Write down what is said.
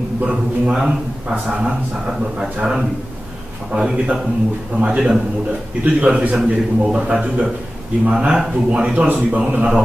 Berhubungan pasangan saat berpacaran, apalagi kita remaja dan pemuda, itu juga harus bisa menjadi pembawa berkat juga, di mana hubungan itu harus dibangun dengan roh.